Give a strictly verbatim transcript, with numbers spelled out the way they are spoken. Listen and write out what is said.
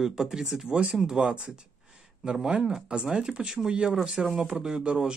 По тридцать восемь двадцать. Нормально? А знаете, почему евро все равно продают дороже?